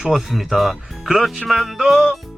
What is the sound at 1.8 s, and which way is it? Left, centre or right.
Speech, centre.